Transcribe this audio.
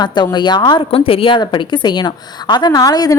மற்றவங்க யாருக்கும் தெரியாதபடிக்கு செய்யணும். அதை நாளைய தினம்.